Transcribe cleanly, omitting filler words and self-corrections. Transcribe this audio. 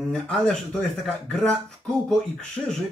Ależ to jest taka gra w kółko i krzyżyk.